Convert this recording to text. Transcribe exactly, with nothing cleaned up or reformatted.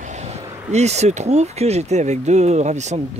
Il se trouve que j'étais avec deux ravissantes.